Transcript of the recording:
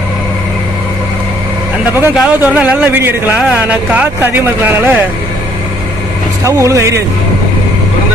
அந்த பக்கம் கதவை திறந்தா நல்லா வீடியோ எடுக்கலாம். ஆனால் காற்று அதிகமாக இருக்கிறனால ஸ்டவ் ஒழுங்கா ஏரியாது.